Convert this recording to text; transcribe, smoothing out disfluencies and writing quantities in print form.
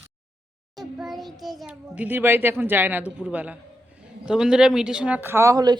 বাড়িতে যাব। দিদির বাড়িতে এখন যায় না দুপুরবেলা। তো বন্ধুরা, মিঠি সোনার খাওয়া হলো।